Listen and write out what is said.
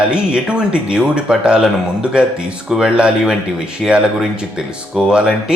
ఎటువంటి దేవుడి పటాలను ముందుగా తీసుకువెళ్ళాలి వంటి విషయాల గురించి తెలుసుకోవాలంటే.